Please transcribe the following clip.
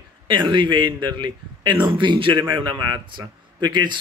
e rivenderli e non vincere mai una mazza, perché il